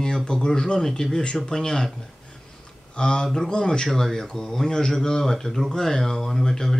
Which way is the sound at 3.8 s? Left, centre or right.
Centre.